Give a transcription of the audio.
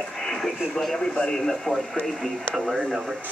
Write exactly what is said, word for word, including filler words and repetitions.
Which is what everybody in the fourth grade needs to learn over.